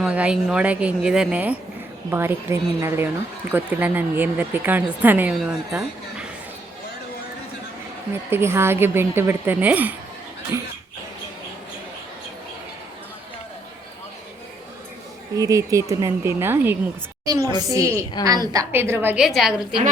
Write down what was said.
ಮಗ ಹಿಂಗೆ ನೋಡೋಕೆ ಹಿಂಗಿದ್ದಾನೆ, ಭಾರಿ ಕ್ರಿಮಿನಲ್ ಇವನು. ಗೊತ್ತಿಲ್ಲ ನನಗೇನು ಗತಿ ಕಾಣಿಸ್ತಾನೆ ಇವನು ಅಂತ. ಮೆತ್ತಗೆ ಹಾಗೆ ಬೆಂಟು ಬಿಡ್ತಾನೆ. ಈ ರೀತಿ ಇತ್ತು ನನ್ನ ದಿನ. ಹೀಗೆ ಮುಗಿಸ್ ಮೂಡಿಸಿ ಅಂತ ಇದ್ರ ಬಗ್ಗೆ ಜಾಗೃತಿ.